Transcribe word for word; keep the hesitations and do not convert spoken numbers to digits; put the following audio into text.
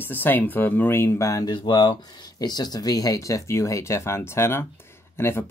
It's the same for marine band as well. It's just a V H F U H F antenna, and if a